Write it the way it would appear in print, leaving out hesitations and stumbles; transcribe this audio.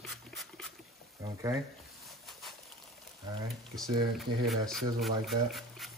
Okay. All right, you can hear that sizzle like that.